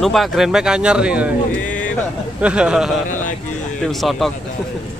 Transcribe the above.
Numpak Grand Max anyar nih. Tim Sotok.